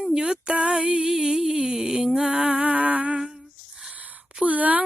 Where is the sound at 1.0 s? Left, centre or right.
Right.